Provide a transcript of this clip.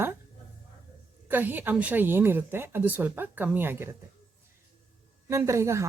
ಕಹಿ ಅಂಶ ಏನಿರುತ್ತೆ ಅದು ಸ್ವಲ್ಪ ಕಮ್ಮಿ ಆಗಿರುತ್ತೆ. ನಂತರ ಈಗ.